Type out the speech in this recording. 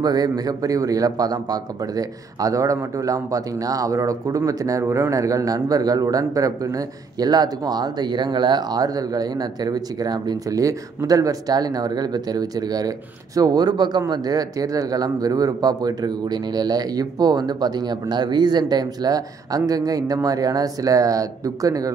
ரொம்பவே மிகப்பெரிய ஒரு இழப்பாக தான் பார்க்கப்படுது. அதோடு மட்டும் இல்லாமல் பார்த்திங்கன்னா அவரோட குடும்பத்தினர், உறவினர்கள், நண்பர்கள், உடன்பிறப்புன்னு எல்லாத்துக்கும் ஆழ்ந்த இரங்கலை ஆறுதல்களையும் நான் தெரிவிச்சுக்கிறேன் அப்படின்னு சொல்லி முதல்வர் ஸ்டாலின் அவர்கள் இப்போ தெரிவிச்சிருக்காரு. ஸோ ஒரு பக்கம் வந்து தேர்தல் களம் விறுவிறுப்பாக போயிட்டு இருக்கக்கூடிய நிலையில் இப்போது வந்து பார்த்திங்க அப்படின்னா ரீசன்ட் டைம்ஸில் அங்கங்கே இந்த மாதிரியான சில துக்க நிகழ்வு.